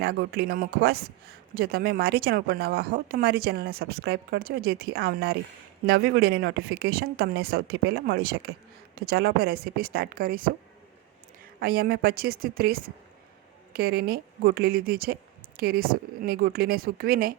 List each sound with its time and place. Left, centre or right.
0.0 s speech: right
11.6 s speech: right